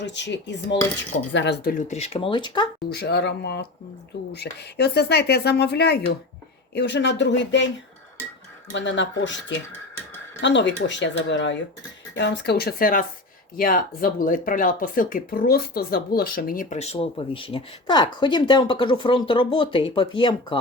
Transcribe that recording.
Із молочком. Зараз долю трішки молочка. Дуже ароматно, дуже. І оце, знаєте, я замовляю, і вже на другий день в мене на пошті, на новій пошті я забираю. Я вам скажу, що цей раз я забула, відправляла посилки, просто забула, що мені прийшло оповіщення. Так, ходімте, я вам покажу фронт роботи і поп'ємо каву.